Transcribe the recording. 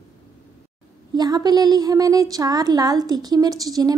यहाँ पे ले ली है मैंने 4 लाल तीखी मिर्च, जिन्हें